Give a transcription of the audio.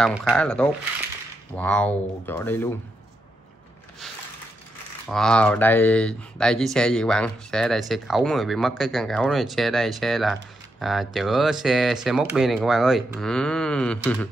Khá là tốt. Wow, chỗ đây luôn. Wow, đây đây chiếc xe gì các bạn? Xe đây xe cẩu mà bị mất cái căn cẩu này. Xe đây xe là chữa xe xe múc đi này các bạn ơi.